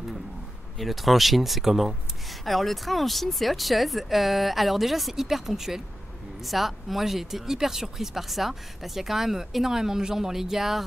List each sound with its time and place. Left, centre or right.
0.7 s speech: centre